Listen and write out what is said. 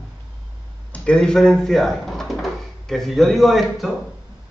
¿Qué diferencia hay? Que si yo digo esto,